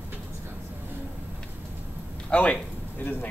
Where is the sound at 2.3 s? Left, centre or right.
Left.